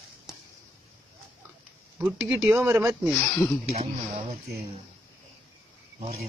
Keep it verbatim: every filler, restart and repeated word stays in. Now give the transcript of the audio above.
ಬುಟ್ಟಿ ಗಿಟ್ಟಿ ಯೋ ಮರೆ ಮತ್ತೆ ನೀನು. ಅವತ್ತು.